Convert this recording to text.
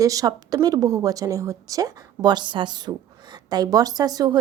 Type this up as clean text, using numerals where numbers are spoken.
সপ্তমীর বহুবচনে হচ্ছে বর্ষাসু। তাই বর্ষাসু।